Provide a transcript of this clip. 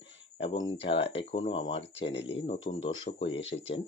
এবং যারা এখনও আমার চ্যানেলে নতুন দর্শক হয়ে এসেছেন,